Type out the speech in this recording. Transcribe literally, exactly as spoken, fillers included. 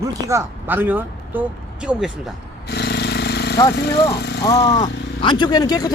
물기가 마르면 또 찍어보겠습니다. 자, 지금요, 어, 안쪽에는 깨끗.